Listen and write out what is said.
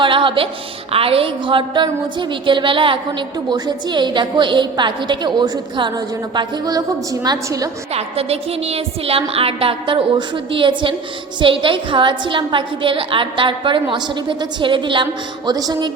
করা হবে। আর এই ঘরটর মুছে বিকেলবেলা এখন একটু বসেছি। এই দেখো এই পাখিটাকে ওষুধ খাওয়ানোর জন্য, পাখিগুলো খুব ঝিমাচ্ছিল, ডাক্তার দেখিয়ে নিয়ে এসেছিলাম আর ডাক্তার ওষুধ দিয়েছেন, সেইটাই খাওয়াচ্ছিলাম পাখিদের। আর তারপরে মশারির ভেতর ছেড়ে দিলাম, ওদের সঙ্গে।